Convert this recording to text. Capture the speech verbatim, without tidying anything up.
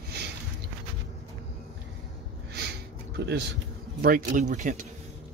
Put this brake lubricant.